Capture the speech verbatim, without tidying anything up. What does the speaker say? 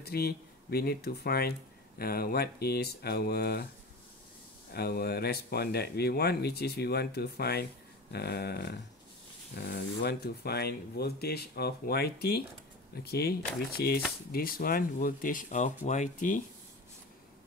Three, we need to find uh, what is our our response that we want, which is we want to find uh, uh, we want to find voltage of Y T, okay, which is this one, voltage of Y T.